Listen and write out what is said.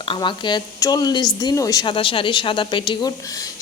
আমাকে 40 দিন ওই সাদা শাড়ি, সাদা পেটিকোট।